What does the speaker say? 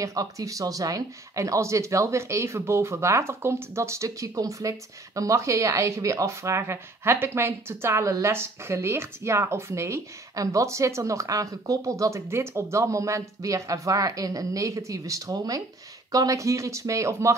Actief zal zijn. En als dit wel weer even boven water komt, dat stukje conflict, dan mag je je eigen weer afvragen: heb ik mijn totale les geleerd, ja of nee? En wat zit er nog aan gekoppeld dat ik dit op dat moment weer ervaar in een negatieve stroming? Kan ik hier iets mee of mag